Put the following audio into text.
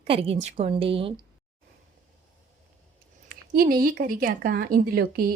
కరిగించుకోండి. ఈ నెయ్యి కరిగాక ఇందులోకి